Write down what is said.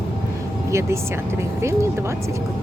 53 гривні 20 копійок.